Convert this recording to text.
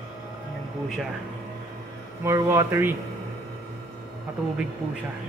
Ayan po siya. More watery. Matubig po siya.